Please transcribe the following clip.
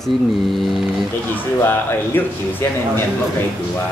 Sini. 个意思話，愛六條線个面落去度啊。